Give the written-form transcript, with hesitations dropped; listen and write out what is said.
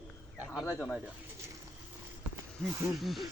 আর যাইতো না এটা।